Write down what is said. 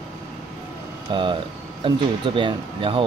摁住这边，然后。